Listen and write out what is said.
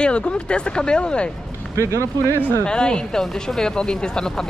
Como que testa cabelo, velho? Pegando a pureza. Pera aí, então, deixa eu ver pra alguém testar meu cabelo.